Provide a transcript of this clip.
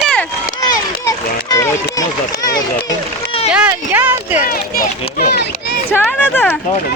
Yani orayı tutmazlarsa orada zaten Gel geldi. başka yer yok. Çağır hadi. Tamam.